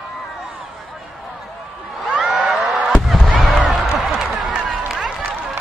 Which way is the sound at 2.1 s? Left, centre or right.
Centre.